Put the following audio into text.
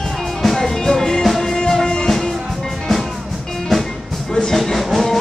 爱你有意有意有意，过一个。